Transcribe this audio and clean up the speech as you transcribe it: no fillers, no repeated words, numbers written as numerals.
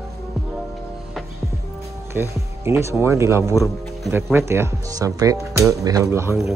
Oke, ini semua dilabur black matte ya, sampai ke behel belakang.